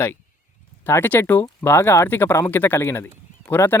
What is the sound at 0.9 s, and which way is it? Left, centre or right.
Speech, left.